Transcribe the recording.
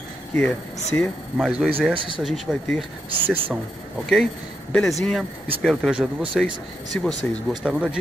Que é C mais dois S, a gente vai ter seção, ok? Belezinha? Espero ter ajudado vocês. Se vocês gostaram da dica,